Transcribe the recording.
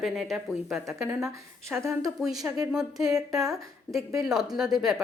না এটা পুঁই পাতা, কেননা সাধারণত পুঁই শাকের মধ্যে একটা দেখবে লদলদে ব্যাপার।